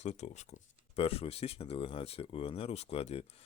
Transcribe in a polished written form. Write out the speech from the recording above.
Литовську. 1 січня делегація УНР у складі